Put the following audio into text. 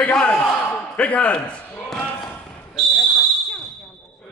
Big hands. Big hands.